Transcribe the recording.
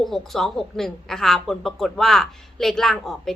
6261 นะคะ ผลปรากฏว่าเลขล่างออกไป